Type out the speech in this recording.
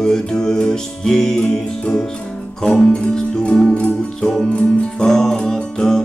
Durch Jesus kommst du zum Vater.